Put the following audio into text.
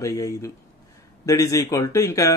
5 that is equal to ఇంకా.